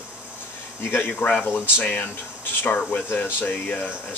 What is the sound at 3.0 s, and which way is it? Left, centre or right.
Speech, left.